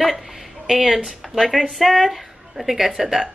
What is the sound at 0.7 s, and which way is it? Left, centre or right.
Speech, centre.